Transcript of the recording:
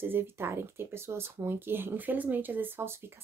Vocês evitarem, que tem pessoas ruins que, infelizmente, às vezes falsificam.